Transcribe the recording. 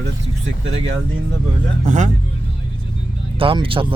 Yükseklere geldiğinde böyle Aha. Daha mı çatla?